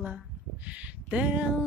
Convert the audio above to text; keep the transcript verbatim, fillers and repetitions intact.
Tell.